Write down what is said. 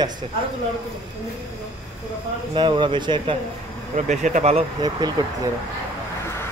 আসছে। না, ওরা বেশি একটা ভালো ফিল করতেছে না।